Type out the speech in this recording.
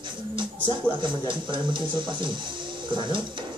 Siapa akan menjadi Perdana Menteri selepas ini? Kerana